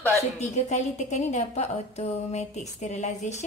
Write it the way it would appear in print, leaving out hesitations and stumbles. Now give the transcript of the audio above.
So tiga kali tekan ni dapat automatic sterilization.